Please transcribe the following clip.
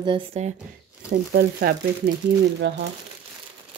ज़बरदस्त है, simple fabric नहीं मिल रहा।